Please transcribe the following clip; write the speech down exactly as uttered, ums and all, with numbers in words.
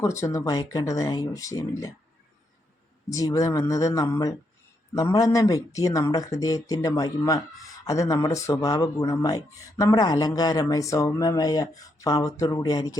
കുറിച്ചൊന്നും ഭയക്കേണ്ടതായ വിഷയമില്ല. ജീവിതം എന്നത് നമ്മൾ നമ്മളെന്ന വ്യക്തിയെ, നമ്മുടെ ഹൃദയത്തിന്റെ മഹിമ, അത് നമ്മുടെ സ്വഭാവ ഗുണമായി, നമ്മുടെ അലങ്കാരമായി, സൗമ്യമായ ഭാവത്തോടു കൂടിയായിരിക്കും.